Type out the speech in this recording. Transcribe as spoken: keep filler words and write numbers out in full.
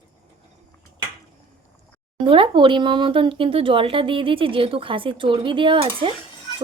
বন্ধুরা, পরিমাণ মতন কিন্তু জলটা দিয়ে দিয়েছি, যেহেতু খাসির চর্বি দেওয়া আছে।